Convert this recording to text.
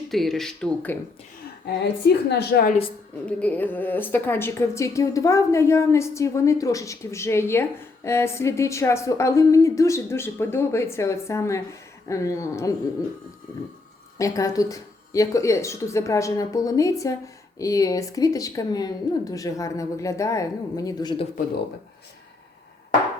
4 штуки. Цих, на жаль, стаканчиків тільки два в наявності, вони трошечки вже є сліди часу, але мені дуже-дуже подобається от саме, яка тут, що тут зображена полуниця і з квіточками, ну, дуже гарно виглядає, ну, мені дуже до вподоби.